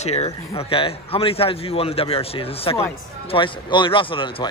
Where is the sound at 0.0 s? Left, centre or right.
Left.